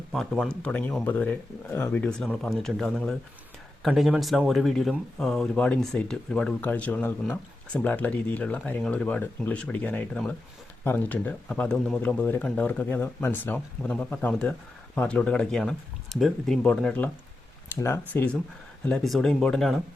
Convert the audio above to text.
Part 1 തുടങ്ങി 9 വരെ videos നമ്മൾ പറഞ്ഞിട്ടുണ്ട്. അത് നിങ്ങൾ കണ്ടു കഴിഞ്ഞാൽ മനസ്സിലാവും. ഓരോ വീഡിയോയിലും ഒരുപാട് ഇൻസൈറ്റ്, ഒരുപാട് ഉൾക്കാഴ്ചകൾ നൽകുന്ന സിമ്പിളായിട്ടുള്ള രീതിയിലുള്ള കാര്യങ്ങൾ ഒരുപാട് ഇംഗ്ലീഷ് പഠിക്കാനായിട്ട് നമ്മൾ പറഞ്ഞിട്ടുണ്ട്. അപ്പോൾ അത് 1 മുതൽ 9 വരെ കണ്ടവർക്കൊക്കെ അത് മനസ്സിലാവും. അപ്പോൾ നമ്മൾ 10-ാമത്തെ പാർട്ടിലോട്ട് കടക്കുകയാണ്. ഇത് ഇത്തിരി ഇമ്പോർട്ടൻ്റ് ആയിട്ടുള്ള എല്ലാ സീരീസും എല്ലാ എപ്പിസോഡും ഇമ്പോർട്ടൻ്റ് ആണ്.